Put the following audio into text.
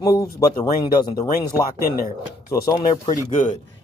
Moves, but the ring doesn't. The ring's locked in there, so it's on there pretty good.